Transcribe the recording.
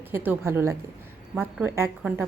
খেতেও ভালো লাগে। মাত্র 1 ঘন্টা।